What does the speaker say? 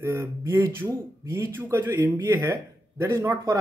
BHU का जो MBA है, that is not for.